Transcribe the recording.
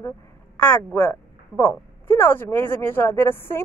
Água. Bom, final de mês a minha geladeira sempre